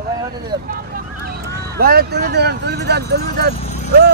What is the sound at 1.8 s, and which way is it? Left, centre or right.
Speech, right.